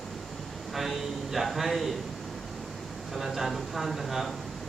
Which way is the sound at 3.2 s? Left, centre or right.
Centre.